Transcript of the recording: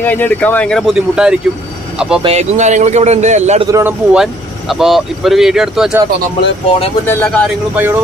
കഴിഞ്ഞ് എടുക്കാൻ ഭയങ്കര ബുദ്ധിമുട്ടായിരിക്കും. അപ്പൊ ബാഗും കാര്യങ്ങളൊക്കെ ഇവിടെ ഉണ്ട്, എല്ലാം എടുത്തിട്ട് വേണം പോവാൻ. അപ്പൊ ഇപ്പൊ ഒരു വീഡിയോ എടുത്തു വെച്ചാട്ടോ, നമ്മള് പോണേ മുന്നേ എല്ലാ കാര്യങ്ങളും പയ്യോട്.